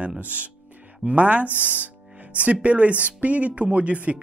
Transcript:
Mas, se pelo Espírito modificardes